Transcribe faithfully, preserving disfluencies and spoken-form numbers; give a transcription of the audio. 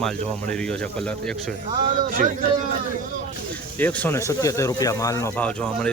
માલ જોવા મળી રહ્યો છે. કલર એકસો એકસો ને સત્યોતેર રૂપિયા માલનો ભાવ જોવા મળી.